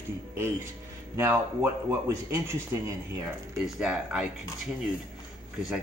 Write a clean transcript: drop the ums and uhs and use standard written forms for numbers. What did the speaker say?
58. Now, what was interesting in here is that I continued, because I